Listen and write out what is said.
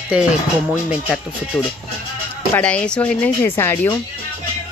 De cómo inventar tu futuro. Para eso es necesario.